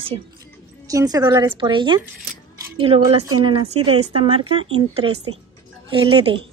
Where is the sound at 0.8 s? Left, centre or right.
Centre.